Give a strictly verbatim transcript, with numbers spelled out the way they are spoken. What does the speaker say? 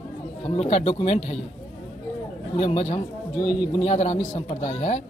हम लोग का डॉक्यूमेंट है ये पूरे मजहब जो ये बुनियाद रामी संप्रदाय है।